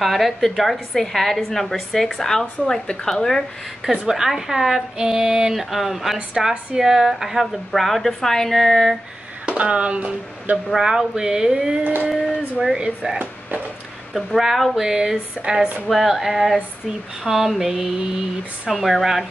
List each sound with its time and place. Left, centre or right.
0.0 s a woman's voice: centre
3.8 s a woman's voice: centre
9.5 s speech: right
10.7 s a woman's voice: centre
11.8 s a sound: right
12.7 s speech: centre
14.1 s a woman's voice: centre